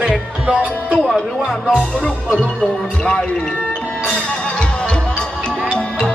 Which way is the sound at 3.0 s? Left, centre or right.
Centre.